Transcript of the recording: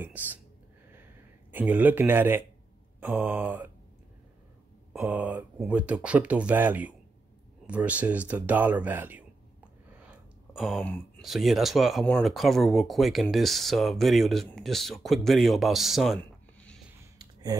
And you're looking at it with the crypto value versus the dollar value. So yeah, that's what I wanted to cover real quick in this video. This just a quick video about Sun.